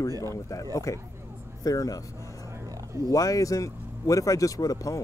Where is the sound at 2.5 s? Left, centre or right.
Right.